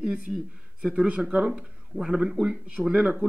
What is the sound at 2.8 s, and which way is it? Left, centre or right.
Speech, centre.